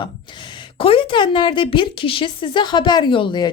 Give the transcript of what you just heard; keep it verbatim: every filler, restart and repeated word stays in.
Koyu tenlerde bir kişi size haber yollayacak.